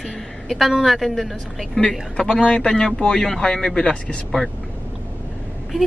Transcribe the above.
Itanong natin dun, no, sa kay Kuya. Hindi, kapag nakita niyo po yung Jaime Velasquez Park. Hindi.